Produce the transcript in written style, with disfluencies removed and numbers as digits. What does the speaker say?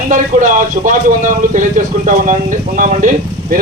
అందరికీ కూడా శుభాభివందనములు తెలియజేసుకుంటా ఉన్నామండి.